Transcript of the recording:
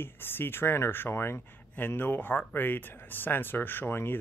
CTrainer showing and no heart rate sensor showing either.